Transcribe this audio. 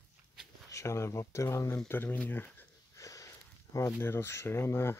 Siane w optymalnym terminie. Ładnie rozkrzewione.